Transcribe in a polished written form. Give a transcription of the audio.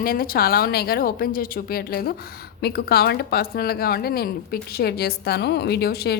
నేను చాలా ఉన్నాయి కానీ ఓపెన్ చేసి చూపించట్లేదు. మీకు కావాలంటే పర్సనల్గా కావాలంటే నేను పిక్ షేర్ చేస్తాను, వీడియో షేర్.